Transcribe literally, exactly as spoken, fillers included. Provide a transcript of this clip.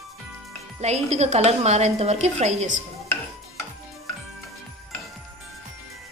లైట్గా కలర్ మారేంత వరకు ఫ్రై చేసుకుందాం.